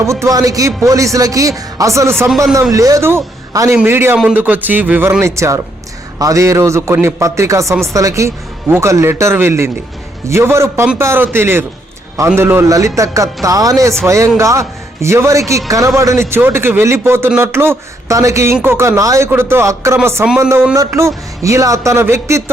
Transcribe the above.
ప్రభుత్వానికి పోలీసులకి అసలు సంబంధం లేదు అని మీడియా ముందుకొచ్చి వివరణ ఇచ్చారు. అదే రోజు కొన్ని పత్రికా సంస్థలకి ఒక లెటర్ వెళ్ళింది. ఎవరు పంపారో తెలియదు. అందులో లలితక్క తానే స్వయంగా ఎవరికి కనబడని చోటుకి వెళ్ళిపోతున్నట్లు, తనకి ఇంకొక నాయకుడితో అక్రమ సంబంధం ఉన్నట్లు, ఇలా తన వ్యక్తిత్వం.